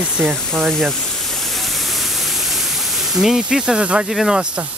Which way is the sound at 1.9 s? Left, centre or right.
Centre.